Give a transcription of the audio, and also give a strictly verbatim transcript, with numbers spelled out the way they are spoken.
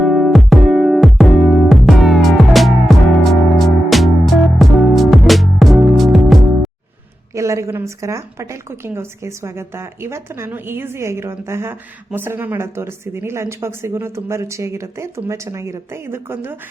ಎಲ್ಲರಿಗೂ ನಮಸ್ಕಾರ, ಪಟೇಲ್ ಕುಕ್ಕಿಂಗ್ ಹೌಸ್ಗೆ ಸ್ವಾಗತ. ಇವತ್ತು ನಾನು ಈಸಿಯಾಗಿರುವಂತಹ ಮೊಸರನ್ನ ಮಾಡೋದು ತೋರಿಸ್ತಿದ್ದೀನಿ. ಲಂಚ್ ಬಾಕ್ಸಿಗೂ ತುಂಬ ರುಚಿಯಾಗಿರುತ್ತೆ, ತುಂಬ ಚೆನ್ನಾಗಿರುತ್ತೆ. ಇದಕ್ಕೊಂದು.